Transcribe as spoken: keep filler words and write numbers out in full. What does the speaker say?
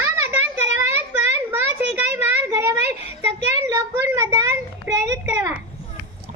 मतदान करेवाळच, पण म छे काई मार घरे माई सकेन लोकुन मतदान प्रेरित करेवाळ.